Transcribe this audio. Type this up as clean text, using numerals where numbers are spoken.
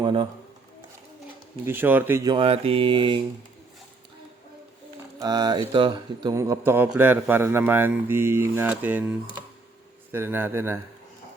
Ano, hindi shortage yung ating itong optocoupler para naman di natin, natin.